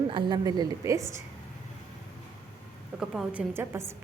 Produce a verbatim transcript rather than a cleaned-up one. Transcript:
అల్లం వెల్లుల్లి పేస్ట్, ఒక పావు చెంచా పసుపు.